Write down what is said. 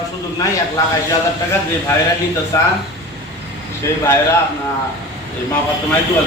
সুযোগ নাই। 1,80,000 টাকা। যে ভাইরা নিতে চান সেই ভাইরা আপনার এই মা ফাতেমায় যোগাযোগ।